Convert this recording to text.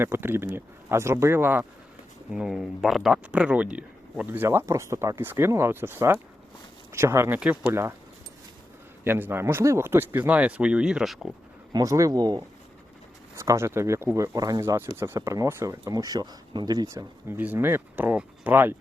Не потрібні, а зробила, ну, бардак в природі. От взяла просто так і скинула оце все в чагарники, в поля. Я не знаю, можливо, хтось впізнає свою іграшку, можливо, скажете, в яку ви організацію це все приносили, тому що, ну, дивіться, візьми пропрай.